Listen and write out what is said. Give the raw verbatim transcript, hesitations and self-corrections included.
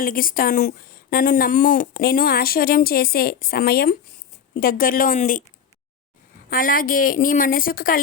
కలిగిస్తాను. నన్ను నమ్ము, నేను ఆశ్చర్యం చేసే సమయం దగ్గరలో ఉంది. అలాగే నీ మనసుకు కలిగే.